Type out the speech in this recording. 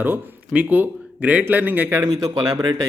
మీకు great learning అకాడమీతో collaborate.